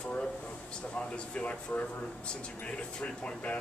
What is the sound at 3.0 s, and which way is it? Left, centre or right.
Speech, centre.